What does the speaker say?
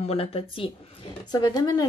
Îmbunătăți. Să vedem.